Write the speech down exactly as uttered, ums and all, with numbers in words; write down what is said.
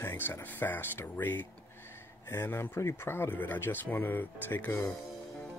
Tanks at a faster rate, and I'm pretty proud of it. I just want to take a